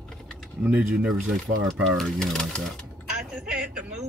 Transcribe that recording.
I'm gonna need you to never say firepower again like that. I just had to move.